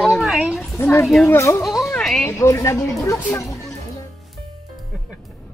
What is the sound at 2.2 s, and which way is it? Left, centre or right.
Speech, left.